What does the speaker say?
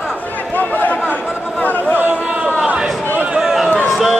Atenção.